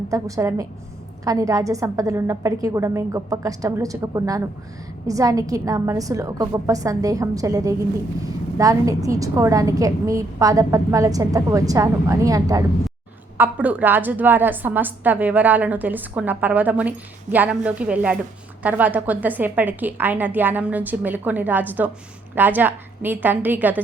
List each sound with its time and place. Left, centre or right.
0.1 s a woman's voice: centre